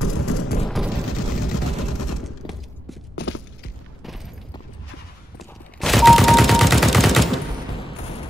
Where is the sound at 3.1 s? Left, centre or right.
Left.